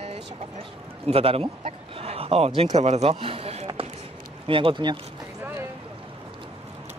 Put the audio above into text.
Za darmo? Tak. O, dziękuję bardzo. Miłego dnia.